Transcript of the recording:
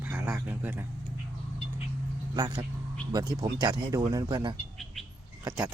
ผ่ารากนะเพื่อนนะ รากครับเหมือนที่ผมจัดให้ดูนะเพื่อนนะ ก็จัด